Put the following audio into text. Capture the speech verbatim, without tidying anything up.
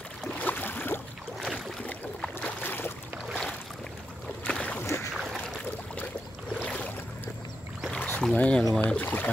Sungainya lumayan cukup.